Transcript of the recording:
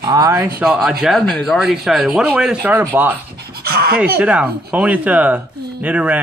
I saw Jasmine is already excited. What a way to start a box. Okay, sit down. Ponyta, Nidoran.